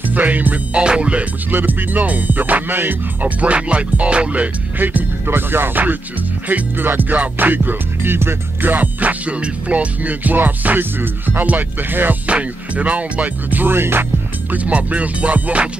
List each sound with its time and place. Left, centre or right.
0.1 s music: right
0.7 s music: centre
1.5 s music: right
14.5 s music: right